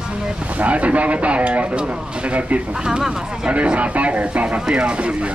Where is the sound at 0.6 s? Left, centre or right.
Right.